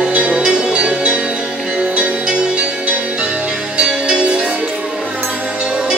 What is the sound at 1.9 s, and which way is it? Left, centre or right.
Music, right.